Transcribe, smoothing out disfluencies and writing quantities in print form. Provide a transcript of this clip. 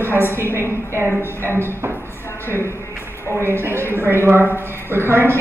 Housekeeping and to orientate you where you are. We're currently